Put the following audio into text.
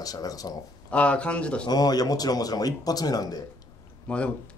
した。だからその、ああ、感じとして。ああ、いや、もちろんもちろん、一発目なんで。まあでも。